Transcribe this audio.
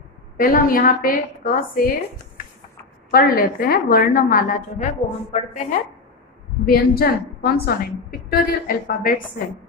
पहले हम यहाँ पे क से पढ़ लेते हैं, वर्णमाला जो है वो हम पढ़ते हैं। व्यंजन, consonant, pictorial alphabets है।